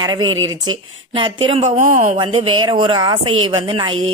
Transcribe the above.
நிறைவேறிடுச்சு. நான் திரும்பவும் வந்து வேற ஒரு ஆசையை வந்து நான்